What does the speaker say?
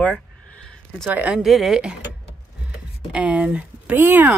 And so I undid it, and bam!